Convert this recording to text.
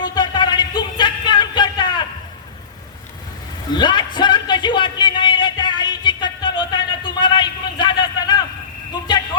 उतरतात आणि तुमचं काम करतात. लाज शरम कशी वाटली नाही रे? त्या आईची कत्तल होताना तुम्हाला इकडून जात असताना तुमच्या.